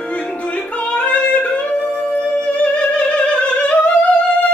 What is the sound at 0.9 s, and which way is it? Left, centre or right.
Music, left.